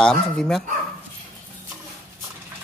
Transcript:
8 cm.